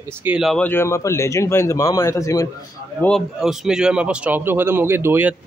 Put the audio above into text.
इसके अलावा जो है हमारे पास लेजेंड बाय इंजमाम आया था सीमेंट, वो अब उसमें जो है हमारे पास स्टॉक तो ख़त्म हो गए, 2 या।